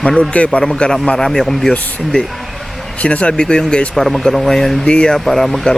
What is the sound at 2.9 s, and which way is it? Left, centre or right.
Speech, left.